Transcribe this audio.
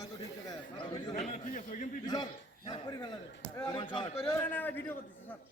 ঠিক আছে, ওইখান থেকে। না, ভিডিও করতেছি।